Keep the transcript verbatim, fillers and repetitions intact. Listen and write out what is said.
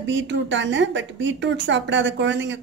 பீட்ரூட்டான்னு. But beetroot சாப்பிடாத குழந்தைங்க.